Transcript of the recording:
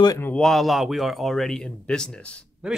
It, and voila, we are already in business. Let me